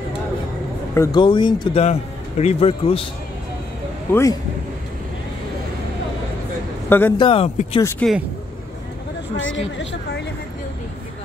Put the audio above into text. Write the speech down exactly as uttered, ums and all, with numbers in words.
We're going to the river cruise. Uy! Maganda, pictures ke. That's a parliament building, di ba?